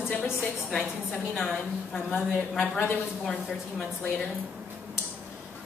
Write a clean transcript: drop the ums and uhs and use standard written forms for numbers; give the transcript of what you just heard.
September 6, 1979. My brother was born 13 months later.